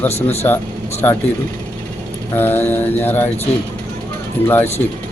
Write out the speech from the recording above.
ദർശനം സ്റ്റാർട്ട് ചെയ്തു. ഞായറാഴ്ചയും തിങ്കളാഴ്ചയും.